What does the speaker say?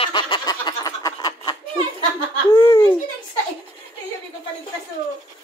Ay, kinagsa. Kaya ko paligtas, oh.